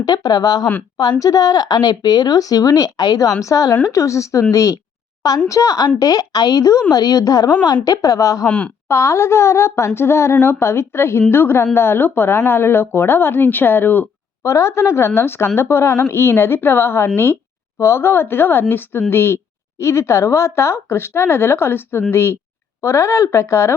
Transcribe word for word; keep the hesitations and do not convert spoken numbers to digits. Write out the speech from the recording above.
అంటే ప్రవాహం. పంచధార అనే పేరు శివుని ఐదు అంశాలను సూచిస్తుంది. పంచ అంటే ఐదు మరియు ధర్మం అంటే ప్రవాహం. పాలధార, పంచధారను పవిత్ర హిందూ గ్రంథాలు, పురాణాలలో కూడా వర్ణించారు. పురాతన గ్రంథం స్కంద పురాణం ఈ నది ప్రవాహాన్ని భోగవతిగా వర్ణిస్తుంది. ఇది తరువాత కృష్ణానదిలో కలుస్తుంది. పురాణాల ప్రకారం.